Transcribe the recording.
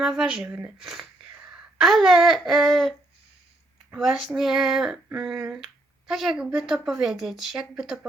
Warzywny. Ale właśnie, tak jakby to powiedzieć, jakby to